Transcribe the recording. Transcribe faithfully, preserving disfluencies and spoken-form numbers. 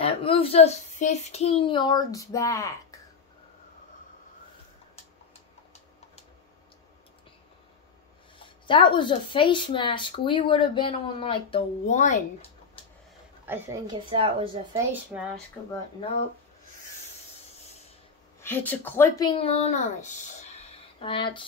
That moves us fifteen yards back. That was a face mask. We would have been on like the one, I think, if that was a face mask, but nope. It's a clipping on us. That's